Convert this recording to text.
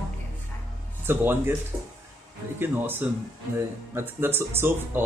It's a born gift. Freaking awesome. Like, that's so.